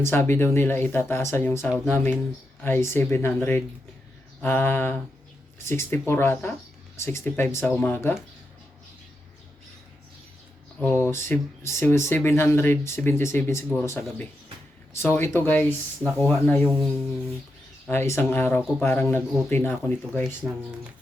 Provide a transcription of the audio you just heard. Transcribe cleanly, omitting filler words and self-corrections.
Sabi daw nila itataasan yung sahod namin ay 700 64 ata, 65 sa umaga o 777 siguro sa gabi. So ito guys, nakuha na yung isang araw ko, parang nag-OT na ako nito guys ng